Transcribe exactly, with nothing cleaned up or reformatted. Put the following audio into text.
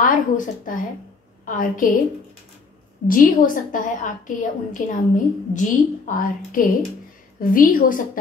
Are हो सकता है आर के, जी हो सकता है आपके या उनके नाम में जी आर के, वी हो सकता।